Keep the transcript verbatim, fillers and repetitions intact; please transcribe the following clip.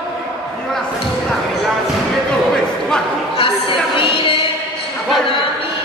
A seguire su tatami.